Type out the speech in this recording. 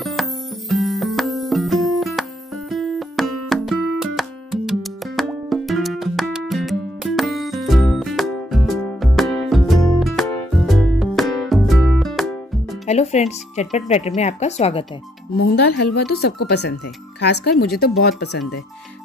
Hello friends, चटपट platter में आपका स्वागत है। मूंग दाल हलवा तो सबको पसंद है, खासकर मुझे तो बहुत पसंद है।